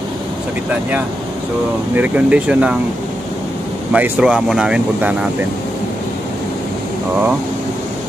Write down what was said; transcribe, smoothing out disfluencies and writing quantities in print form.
Sa Bitanya. So, nirecommendation ng maestro amo namin, punta natin. Oo.